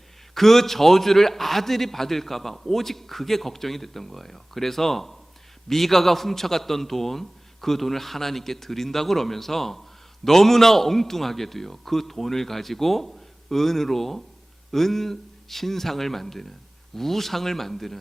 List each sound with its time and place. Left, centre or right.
0.3 s a man's voice: centre